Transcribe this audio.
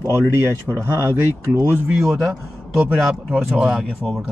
Already as per. हाँ, अगर ये क्लोज व्यू होता तो फिर आप थोड़ा सा और आगे फॉरवर्ड।